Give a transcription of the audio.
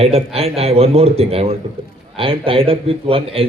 Tied up, and one more thing I want to, I am tied up with one.